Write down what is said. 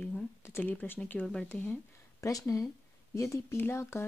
हूँ। तो चलिए प्रश्न की ओर बढ़ते हैं। प्रश्न है, यदि पीला